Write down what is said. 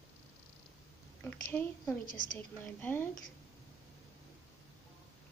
Okay, let me just take my bag.